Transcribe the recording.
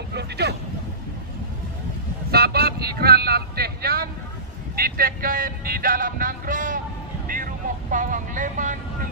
Sabab ikrar lam teh nyan diteken di dalam nanggroe di rumoh Pawang Leman.